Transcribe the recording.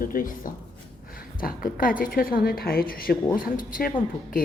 수도 있어. 자, 끝까지 최선을 다해 주시고 37번 볼게요.